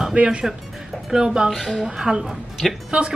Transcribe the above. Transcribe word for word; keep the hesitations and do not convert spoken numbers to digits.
Vi har köpt blåbär och hallon. Yep. Först ska